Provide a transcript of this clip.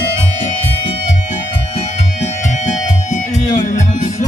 Joj, braco.